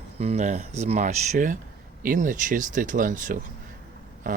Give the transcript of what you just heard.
Не змащує і не чистить ланцюг.